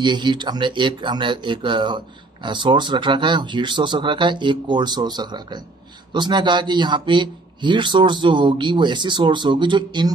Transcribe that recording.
ये हीट हमने एक सोर्स रख रखा है, हीट सोर्स रख रखा है, एक कोल्ड सोर्स रख रखा है। तो उसने कहा कि यहाँ पे हीट सोर्स जो होगी वो ऐसी सोर्स होगी जो।